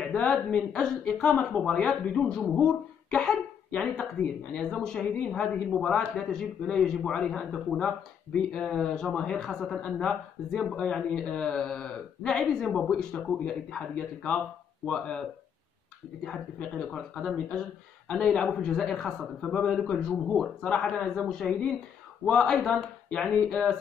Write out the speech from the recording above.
الاستعداد من أجل إقامة المباريات بدون جمهور كحد يعني تقدير. يعني أعزائي المشاهدين، هذه المباراة لا يجب عليها أن تكون بجماهير، خاصة أن يعني لاعبي زيمبابوي اشتكوا إلى اتحاديات الكاف والاتحاد الإفريقي لكرة القدم من أجل أن لا يلعبوا في الجزائر خاصة، فما بالك الجمهور صراحة أعزائي المشاهدين. وأيضا يعني.